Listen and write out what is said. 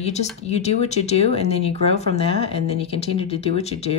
You do what you do, and then you grow from that, and then you continue to do what you do.